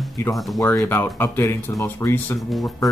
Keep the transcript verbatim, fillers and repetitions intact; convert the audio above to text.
You don't have to worry about updating to the most recent